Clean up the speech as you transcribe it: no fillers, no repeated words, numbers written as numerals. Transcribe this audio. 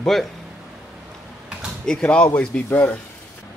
But it could always be better.